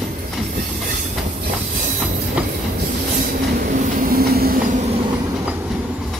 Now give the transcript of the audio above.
(no speech)